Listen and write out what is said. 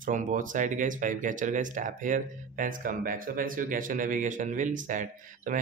From both side guys, 5 gesture guys, tap here, friends, come back. So friends, your gesture navigation will set. So